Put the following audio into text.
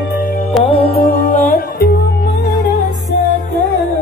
Kau buatku merasakan.